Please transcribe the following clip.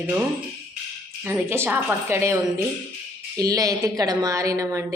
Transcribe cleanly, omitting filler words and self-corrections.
అందుకే షాప్ అక్కడే ఉంది. ఇల్లు అయితే ఇక్కడ మారినామండి.